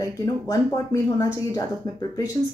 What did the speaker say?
Like one pot meal होना चाहिए, ज़्यादा उसमें प्रिपरेशन।